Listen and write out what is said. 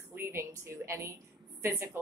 Cleaving to any physical.